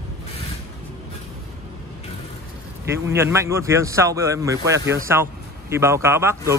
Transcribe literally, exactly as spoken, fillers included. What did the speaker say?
Thì cũng nhấn mạnh luôn phía sau, bây giờ em mới quay ra phía sau. Thì báo cáo bác đối